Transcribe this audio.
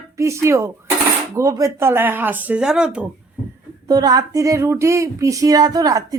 PCO গোপের তলায় হাসছে জানো তো। তো রাত্রিরে রুটি, পিসিরা তো রাত্রি।